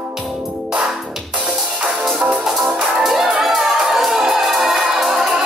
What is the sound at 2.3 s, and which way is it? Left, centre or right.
Music, centre.